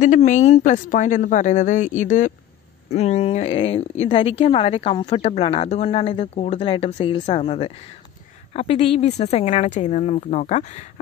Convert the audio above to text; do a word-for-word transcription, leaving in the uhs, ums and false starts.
ഇതിന്റെ main plus point എന്ന് പറയുന്നത് ഇത് ധരിക്കാൻ വളരെ കംഫർട്ടബിളാണ്. അതുകൊണ്ടാണ് ഇത് കൂടുതലായിട്ടും സെയിൽസ് ആകുന്നത്. അപ്പോൾ ഇത് ഈ ബിസിനസ് എങ്ങനെയാണ് ചെയ്യുന്നതെന്ന് നമുക്ക് നോക്കാം.